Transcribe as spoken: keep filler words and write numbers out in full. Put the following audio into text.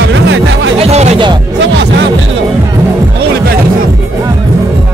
哎，他来讲。